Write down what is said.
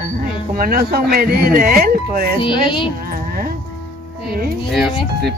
Ajá, y como no son medidas de él, por eso es. Ajá. Pero mire,